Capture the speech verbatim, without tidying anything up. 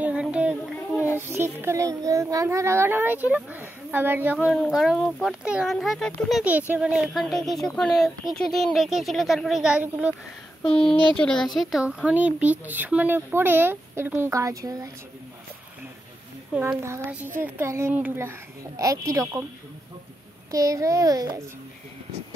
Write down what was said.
এখানটায় শীতকালে গাঁদা লাগানো হয়েছিল, আবার যখন গরম পড়তে গাঁদাটা তুলে দিয়েছে, মানে এখানটায় কিছুক্ষণে কিছুদিন রেখেছিল, তারপরে গাছগুলো নিয়ে চলে গেছে, তখনই বীজ মানে পড়ে এরকম গাছ হয়ে গেছে। গাঁদা গাছ যে ক্যালেন্ডুলা একই রকম কেস হয়ে হয়ে গেছে।